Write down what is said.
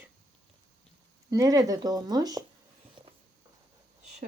Nerede doğmuş?